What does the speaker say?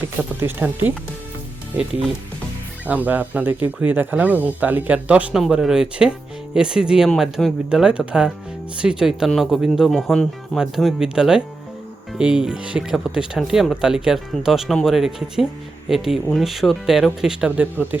শিক্ষা প্রতিষ্ঠানটি এটি আমরা আপনাদেরকে ঘুরিয়ে দেখালাম। এবং তালিকার 10 নম্বরে রয়েছে এসিজিএম মাধ্যমিক বিদ্যালয় তথা শ্রী চৈতন্য গোবিন্দ মোহন মাধ্যমিক বিদ্যালয়। এই শিক্ষা প্রতিষ্ঠানটি আমরা তালিকার 10 নম্বরে রেখেছি। এটি 1913 খ্রিস্টাব্দে।